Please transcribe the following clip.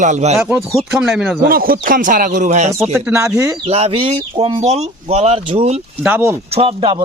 লাল ভাই। হ্যাঁ, কোনো খুদখাম নাই মিনাজ ভাই। কোনো খুদখাম ছাড়া গরু ভাই আজকে। প্রত্যেকটা নাভি, লাভি, কম্বল, গলার ঝুল ডাবল, সব ডাবল।